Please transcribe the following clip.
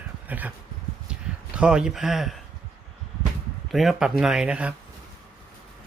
นะครับ ท่อ 25 ตัวนี้ก็ปรับในนะครับ